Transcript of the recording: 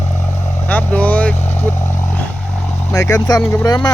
ครับ โดย ไม้กันสั่นก็บ่ได้มา